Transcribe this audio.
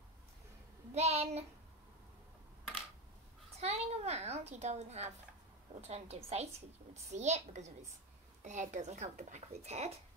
Then, turning around, he doesn't have alternative face because you would see it because of his the head doesn't cover the back of his head.